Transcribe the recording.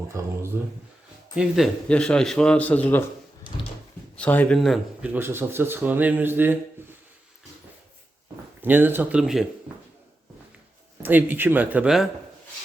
Otağımızdır. Evdə yaşayış var, sadəcə olaraq sahibindən birbaşa satışa çıxılan evimizdir. Yenə çatdırım ki, ev 2 mərtəbə.